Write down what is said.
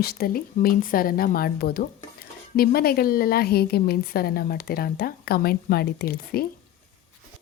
ನಿಮಿಷದಲ್ಲಿ ಮೀನು ಸಾರನ್ನು ಮಾಡ್ಬೋದು. ನಿಮ್ಮ ಮನೆಗಳಲ್ಲೆಲ್ಲ ಹೇಗೆ ಮೀನು ಸಾರನ್ನು ಮಾಡ್ತೀರಾ ಅಂತ ಕಮೆಂಟ್ ಮಾಡಿ ತಿಳಿಸಿ.